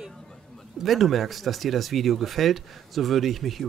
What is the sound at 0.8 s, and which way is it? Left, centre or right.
Speech, centre.